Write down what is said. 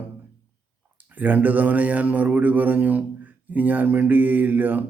2 തവണ ഞാൻ മറുപടി പറഞ്ഞു, ഇനി ഞാൻ മിണ്ടുകയില്ല.